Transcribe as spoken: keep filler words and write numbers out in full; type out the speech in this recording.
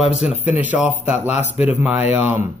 I was gonna finish off that last bit of my um,